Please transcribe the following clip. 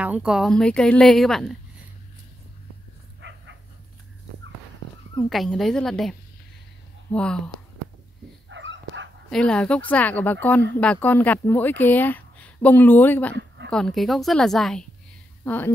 Cũng có mấy cây lê các bạn. Khung cảnh ở đây rất là đẹp. Wow. Đây là gốc dạ của bà con. Bà con gặt mỗi cái bông lúa đấy các bạn. Còn cái gốc rất là dài. Đó.